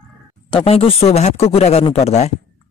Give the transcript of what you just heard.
तपाईको स्वभावको कुरा गर्नुपर्दा?